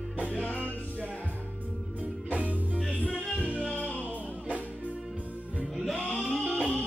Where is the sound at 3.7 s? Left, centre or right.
Left.